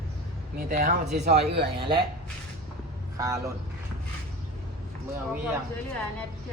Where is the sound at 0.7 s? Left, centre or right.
Right.